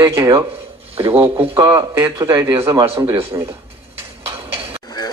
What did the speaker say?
개혁 그리고 국가 대투자에 대해서 말씀드렸습니다.